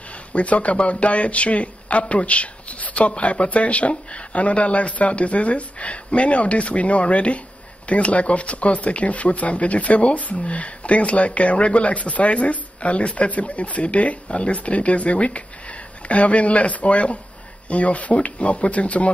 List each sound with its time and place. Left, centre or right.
0.3 s speech: left